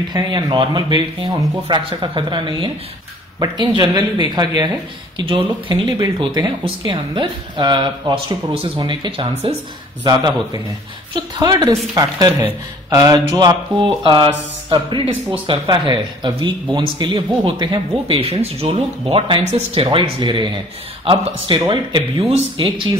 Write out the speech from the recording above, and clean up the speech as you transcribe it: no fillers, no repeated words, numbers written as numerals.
हैं या normal build के हैं उनको फ्रैक्चर का खतरा नहीं है, but in generally देखा गया है कि जो लोग थिनली बिल्ट होते हैं उसके अंदर ऑस्टियोपोरोसिस होने के चांसेस ज्यादा होते हैं। जो third risk factor है जो आपको प्रीडिस्पोज करता है वीक बोन्स के लिए, वो होते हैं वो पेशेंट्स जो लोग बहुत टाइम से स्टेरॉइड्स ले रहे हैं। अब स्टेरॉइड एब्यूज एक चीज।